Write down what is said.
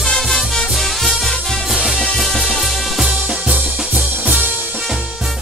(no speech)